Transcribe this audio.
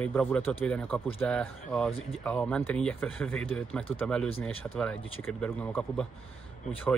Még bravúrra tudott védeni a kapus, de a mentén igyekvő védőt meg tudtam előzni, és hát vele együtt sikerült berúgnom a kapuba. Úgyhogy.